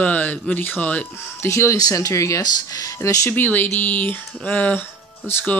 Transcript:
What do you call it? The healing center, I guess. And there should be Lady, let's go.